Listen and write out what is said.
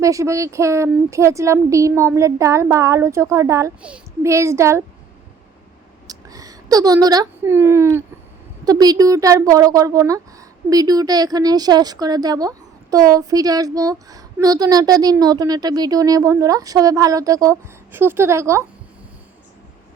বেশিরভাগই খেয়েছিলাম ডিম অমলেট ডাল বা আলু চোখার ডাল, ভেজ ডাল। তো বন্ধুরা, তো ভিডিওটা আর বড় করব না, ভিডিওটা এখানে শেষ করে দেব। তো ফিরে আসবো নতুন একটা দিন নতুন একটা ভিডিও নিয়ে। বন্ধুরা সবাই ভালো থেকো, সুস্থ থেকো।